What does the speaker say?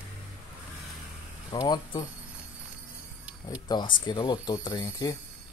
Pronto. Eita lasqueira, lotou o trem aqui.